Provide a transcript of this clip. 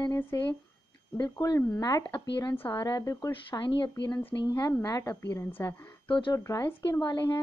लेने से बिल्कुल मैट अपीयरेंस आ रहा है, बिल्कुल शाइनी अपीयरेंस नहीं है, मैट अपीयरेंस है। तो जो ड्राई स्किन वाले हैं।